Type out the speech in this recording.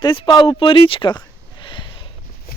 Ти спав у порічках?